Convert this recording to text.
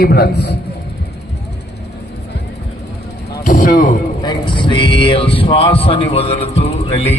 Breaths. 2, exhale, శ్వాసని వదులుతూ release.